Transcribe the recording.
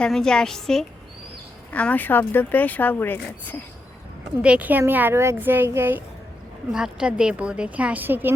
আমি যে আসছি, আমার শব্দ পেয়ে সব উড়ে যাচ্ছে। দেখে আমি আরও এক জায়গায় ভাতটা দেবো, দেখে আসে কিনা।